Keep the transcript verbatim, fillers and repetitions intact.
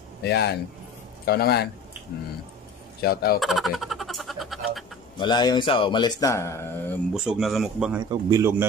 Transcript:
Ayan. Ikaw naman. Hmm. Shout out. Okay. Shout out. Wala yung isa, oh. Umalis na. Busog na sa mukbang ito. Bilog na.